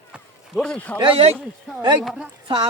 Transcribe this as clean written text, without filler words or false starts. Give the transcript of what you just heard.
ধরছি। এই এই এই।